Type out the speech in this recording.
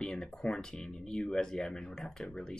be in the quarantine, and you as the admin would have to release.